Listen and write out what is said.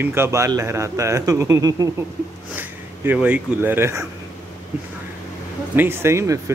इनका बाल लहराता है। ये वही कूलर है। नहीं सही में।